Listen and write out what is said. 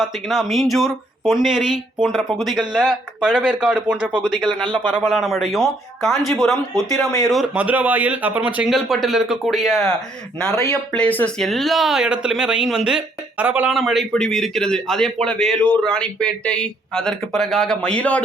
பார்த்தீங்கன்னா மீஞ்சூர், பொன்னேரி போன்ற பகுதிகளில், பழவேற்காடு போன்ற பகுதிகளில் நல்ல பரவலான மழையும், காஞ்சிபுரம், உத்திரமேரூர், மதுரவாயில், அப்புறமா செங்கல்பட்டில் இருக்கக்கூடிய நிறைய பிளேசஸ் எல்லா இடத்துலையுமே ரெயின் வந்து பரவலான மழைப்பொழிவு இருக்கிறது. அதே போல வேலூர், ராணிப்பேட்டை, அதற்கு பிறகாக